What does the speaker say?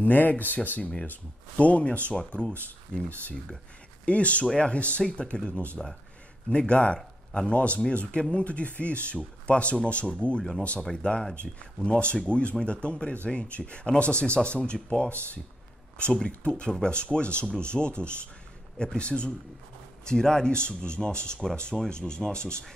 Negue-se a si mesmo, tome a sua cruz e me siga. Isso é a receita que ele nos dá. Negar a nós mesmos, que é muito difícil, face ao nosso orgulho, a nossa vaidade, o nosso egoísmo ainda tão presente, a nossa sensação de posse sobre as coisas, sobre os outros. É preciso tirar isso dos nossos corações, dos nossos